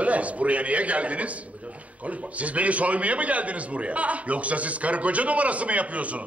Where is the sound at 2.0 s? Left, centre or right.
Right.